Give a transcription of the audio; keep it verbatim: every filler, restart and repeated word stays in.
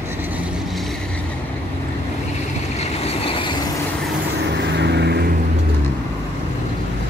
(no speech)